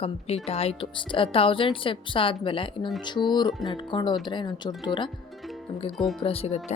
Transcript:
Complete ಆಯಿತು. 1000 steps ಆದಮೇಲೆ ಇನ್ನೊಂದು ಚೂರು ನಡ್ಕೊಂಡು ಹೋದರೆ ಇನ್ನೊಂದು ಚೂರು ದೂರ ನಮಗೆ ಗೋಪುರ ಸಿಗುತ್ತೆ.